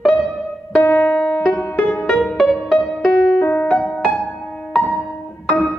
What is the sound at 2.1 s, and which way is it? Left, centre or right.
Music, centre.